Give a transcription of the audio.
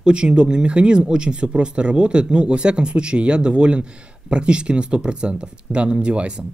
Очень удобный механизм, очень все просто работает. Ну, во всяком случае, я доволен практически на 100% данным девайсом.